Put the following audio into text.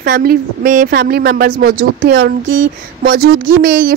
Family में family members मौजूद थे और उनकी मौजूदगी में ये।